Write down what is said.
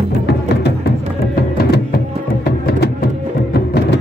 (no speech)